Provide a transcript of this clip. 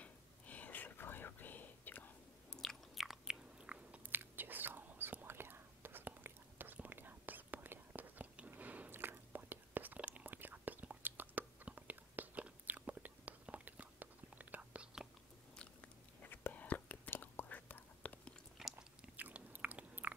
Esse foi o vídeo de sons molhados, molhados, molhados, molhados, molhados, molhados, molhados, molhados, molhados, molhados, molhados. Espero que tenham gostado.